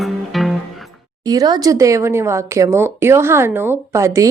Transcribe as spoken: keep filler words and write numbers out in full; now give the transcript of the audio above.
ఈరోజు దేవుని వాక్యము యోహాను పది.